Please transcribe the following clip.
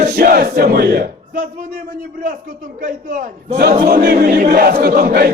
Щастя моє! Задзвони мені брязкотом кайданів. Задзвони мені брязкотом.